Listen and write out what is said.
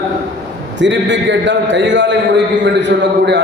திருப்பி கேட்டால் கைகாலை முறிக்கும் என்று சொல்லக்கூடிய.